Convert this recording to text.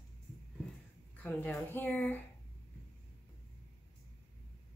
Come down here.